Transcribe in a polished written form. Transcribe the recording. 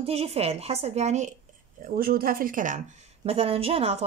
تيجي فعل حسب يعني وجودها في الكلام. مثلا جنى.